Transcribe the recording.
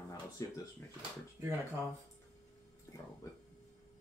On that. Let's see if this makes a difference. You're gonna cough. Probably.